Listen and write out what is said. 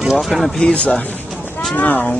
Welcome to Pisa. No.